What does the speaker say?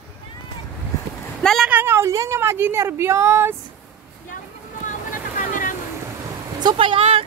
Nalaka nga ulyan nga maji nervyos. Supay.